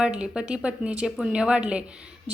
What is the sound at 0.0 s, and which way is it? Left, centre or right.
A woman's voice, centre.